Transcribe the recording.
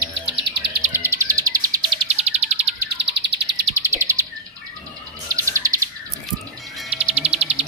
(no speech)